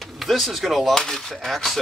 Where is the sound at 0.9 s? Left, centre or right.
Centre.